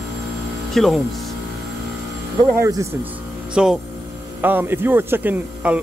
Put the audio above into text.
Kiloohms. Very high resistance. So if you were checking